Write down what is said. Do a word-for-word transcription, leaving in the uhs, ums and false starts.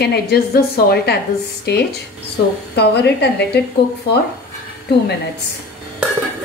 You can adjust the salt at this stage. So cover it and let it cook for two minutes.